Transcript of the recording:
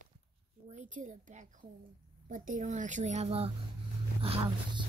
Way to the back home, but they don't actually have a house.